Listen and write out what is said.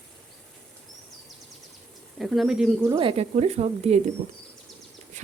এখন আমি ডিমগুলো এক এক করে সব দিয়ে দেব।